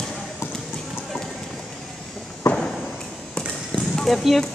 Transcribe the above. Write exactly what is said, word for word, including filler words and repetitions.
If you